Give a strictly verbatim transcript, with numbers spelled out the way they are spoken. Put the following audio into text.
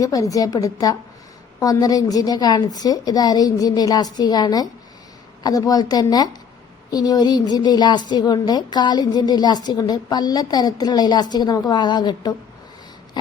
പരിചയപ്പെടുത്താം. ഒന്നര ഇഞ്ചിന്റെ കാണിച്ച്, ഇത് അര ഇഞ്ചിന്റെ ഇലാസ്റ്റിക്കാണ്. അതുപോലെ തന്നെ ഇനി ഒരു ഇഞ്ചിന്റെ ഇലാസ്റ്റിക് ഉണ്ട്, കാലിഞ്ചിന്റെ ഇലാസ്റ്റിക് ഉണ്ട്. പല തരത്തിലുള്ള ഇലാസ്റ്റിക് നമുക്ക് വാങ്ങാൻ കിട്ടും.